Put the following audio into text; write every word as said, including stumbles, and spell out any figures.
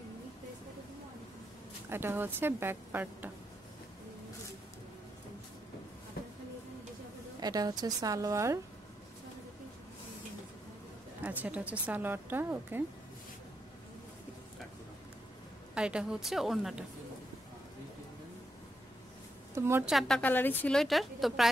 এটা হচ্ছে ব্যাক পার্টটা, এটা হচ্ছে সালোয়ার। আচ্ছা, এটা হচ্ছে সালোয়ারটা, ওকে। আর এটা হচ্ছে ওড়নাটা। তো মোট চারটা কালারই ছিল এটার। তো প্রাইস।